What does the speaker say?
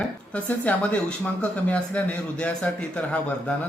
तसेच यामध्ये उष्मांक कमी असल्याने हृदयासाठी तर हा वरदानच.